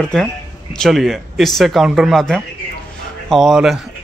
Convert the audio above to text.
करते हैं। चलिए इससे काउंटर में आते हैं और।